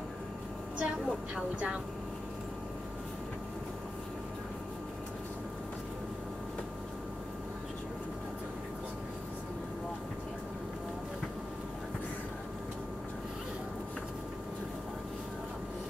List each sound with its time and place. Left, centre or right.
0.7 s a woman's voice: right